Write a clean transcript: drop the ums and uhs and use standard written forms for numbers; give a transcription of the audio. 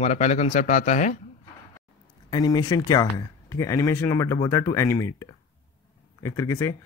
हमारा पहला कंसेप्ट आता है एनिमेशन क्या है, ठीक है। एनिमेशन का मतलब होता है टू एनिमेट, एक तरीके से।